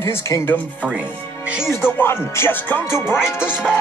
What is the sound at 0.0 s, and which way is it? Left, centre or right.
Speech, left.